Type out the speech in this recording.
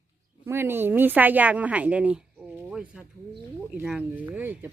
มื้อนี้มีสายยางมาให้เด้นี่ โอ้ยสาธุอีนางเอ้ยจะ